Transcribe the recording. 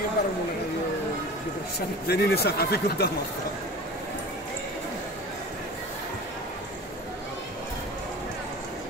Δεν είναι σαν καθήκοντά μας αυτά.